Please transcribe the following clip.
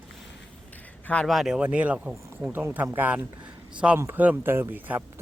คาดว่าเดี๋ยววันนี้เราคงต้องทำการซ่อมเพิ่มเติมอีกครับ